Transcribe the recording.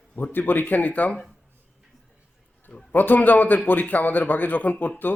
ভর্তি পরীক্ষা নিতাম। প্রথম জামাতের পরীক্ষা আমাদের ভাগে যখন পড়তো।